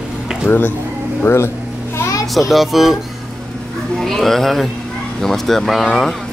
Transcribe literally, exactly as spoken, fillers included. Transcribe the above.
Really? Really? What's up, dog food? Hey, hey. You know my stepmom.